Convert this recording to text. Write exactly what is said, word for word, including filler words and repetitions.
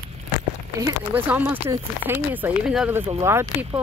It was almost instantaneously, even though there was a lot of people.